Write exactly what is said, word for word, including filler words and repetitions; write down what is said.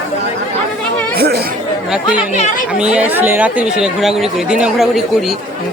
রাতে মানে আমি আসলে রাতের বেশি ঘোরাঘুরি করি, দিনে ঘোরাঘুরি করি।